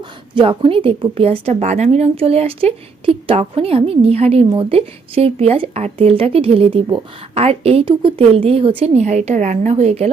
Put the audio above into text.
যখনই দেখব পেঁয়াজটা বাদামি রং চলে আসছে, ঠিক তখনই আমি নিহারির মধ্যে সেই পেঁয়াজ আর তেলটাকে ঢেলে দিব। আর এইটুকু তেল দিয়েই হচ্ছে নিহারিটা রান্না হয়ে গেল।